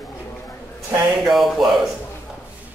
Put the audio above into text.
Tango close.